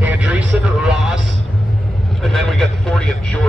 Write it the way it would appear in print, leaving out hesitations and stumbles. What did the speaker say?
Andreessen, Ross, and then we got the 40 of Jordan.